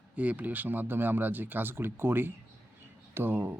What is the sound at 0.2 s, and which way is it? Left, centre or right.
A man's voice, right.